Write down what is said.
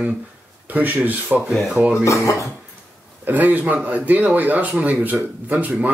Pushes fucking Cormier. And the thing is, man, Dana White, that's one thing, is that Vince McMahon.